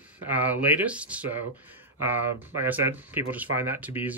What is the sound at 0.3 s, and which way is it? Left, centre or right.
Speech, centre.